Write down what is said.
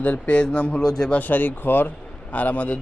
আমাদের পেজ নাম হলো জেবা শাড়ি ঘর, আর আমাদের।